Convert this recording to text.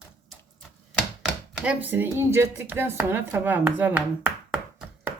Hepsini incelttikten sonra tabağımıza alalım.